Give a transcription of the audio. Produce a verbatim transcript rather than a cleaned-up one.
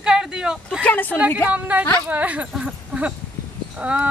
कर दियौ। तू क्या नहीं सुनबी? लेकिन हम नहीं जेबै।